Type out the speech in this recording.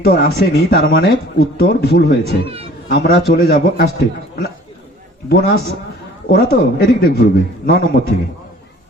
উত্তর আসেনি, তার মানে উত্তর ভুল হয়েছে। আমরা চলে যাব আসতে বোনাস, ওরা তো এদিক দিয়ে ঘুরবে 9 নম্বর থেকে।